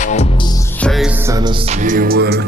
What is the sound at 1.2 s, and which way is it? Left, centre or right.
Music, centre.